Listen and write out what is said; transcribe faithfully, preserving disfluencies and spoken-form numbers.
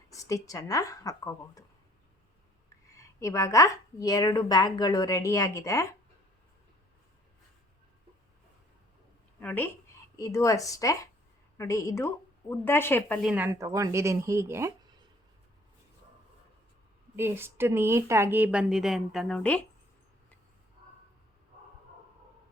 ಸ್ಟಿಚ್ಚನ್ನು ಹಾಕ್ಕೋಬಹುದು. ಇವಾಗ ಎರಡು ಬ್ಯಾಗ್ಗಳು ರೆಡಿಯಾಗಿದೆ ನೋಡಿ. ಇದು ಅಷ್ಟೇ ನೋಡಿ, ಇದು ಉದ್ದ ಶೇಪಲ್ಲಿ ನಾನು ತೊಗೊಂಡಿದ್ದೀನಿ ಹೀಗೆ. ಎಷ್ಟು ನೀಟಾಗಿ ಬಂದಿದೆ ಅಂತ ನೋಡಿ.